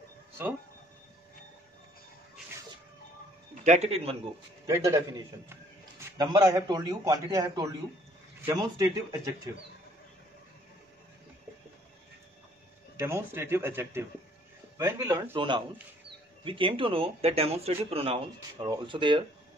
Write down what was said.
So get it in one go. Get the definition. Number I have told you, quantity I have told you. Demonstrative adjective. Demonstrative adjective. When we learned pronouns, we came to know that demonstrative pronouns are also there.